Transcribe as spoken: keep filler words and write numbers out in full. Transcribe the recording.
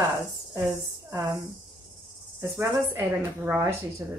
Does is, um, as well as adding a variety to the